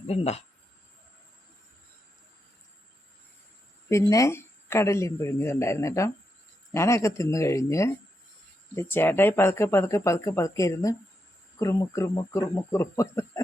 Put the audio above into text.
ഇതുണ്ടോ? പിന്നെ കടലയും പുഴുങ്ങിയതുണ്ടായിരുന്നു കേട്ടോ. ഞാനൊക്കെ തിന്നു കഴിഞ്ഞ് എന്റെ ചേട്ടായി പതുക്കെ പതുക്കെ പതുക്കെ പതുക്കെ ഇരുന്ന് കുറുമു കുറുമു കുറുമു കുറുമു.